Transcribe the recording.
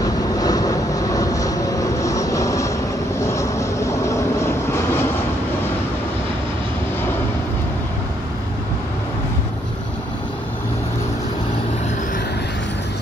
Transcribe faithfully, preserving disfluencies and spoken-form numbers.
(no speech)